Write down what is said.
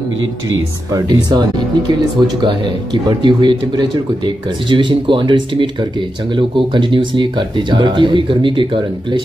Million trees per day. इंसान इतनी careless हो चुका है कि बढ़ती हुए टेम्परेचर को देखकर सिचुएशन को अंडर एस्टिमेट करके जंगलों को कंटिन्यूअसली काटते जा रहा है। बढ़ती हुई गर्मी के कारण।